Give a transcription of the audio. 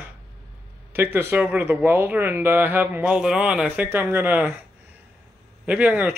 Take this over to the welder and have him weld it on. I think I'm gonna, maybe I'm gonna